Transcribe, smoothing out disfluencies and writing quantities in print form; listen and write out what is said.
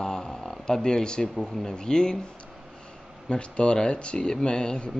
τα DLC που έχουν βγει μέχρι τώρα, έτσι.